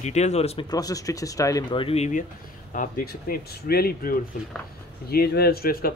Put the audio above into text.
Details और इसमें cross stitch style embroidery हुई है, आप देख सकते हैं। It's really beautiful. ये जो है इस ड्रेस का।